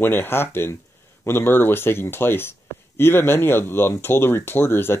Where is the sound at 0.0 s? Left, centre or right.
Left.